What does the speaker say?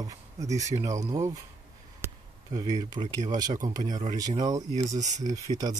Adicional novo para vir por aqui abaixo a acompanhar o original e usa-se fita.